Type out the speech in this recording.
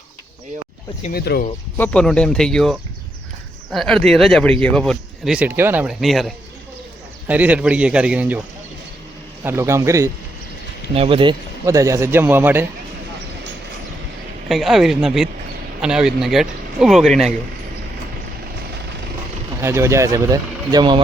પછી મિત્રો, બપોરનો ટાઈમ થઈ ગયો અને અડધી રજા પડી ગઈ. બપોર રિસેટ કહેવાય ને આપણે નિહારે, હા, રિસેટ પડી ગઈ કારીગરીને. જો આટલું કામ કરી અને બધે બધા જશે જમવા માટે. કંઈક આવી રીતના ભીત અને આવી રીતના ગેટ ઊભો કરી નાખ્યો. હા, જો જાય છે બધા જમવા.